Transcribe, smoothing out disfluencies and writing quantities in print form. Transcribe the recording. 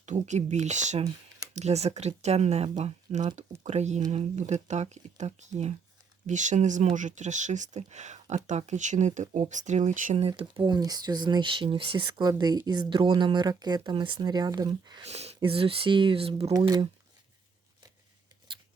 Штук і більше для закриття неба над Україною. Буде так і так є. Більше не зможуть рашисти атаки чинити, обстріли чинити, повністю знищені всі склади із дронами, ракетами, снарядами, із усією зброєю.